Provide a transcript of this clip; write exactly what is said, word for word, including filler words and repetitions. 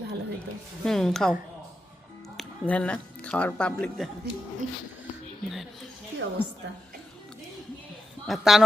ভালো হতো। হুম, খাও। দেখেন না খাওয়ার পাবলিক দেখেন। কি অবস্থা। আর তা।